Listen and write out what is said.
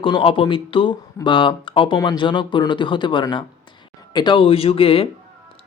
কোনো অপমৃত্যু বা অপমানজনক পরিণতি হতে পারে না। এটা ওই যুগে।